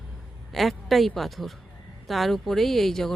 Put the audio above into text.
একটাই পাথর, তার উপরেই এই।